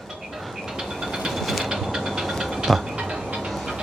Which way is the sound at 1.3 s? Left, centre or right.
Centre.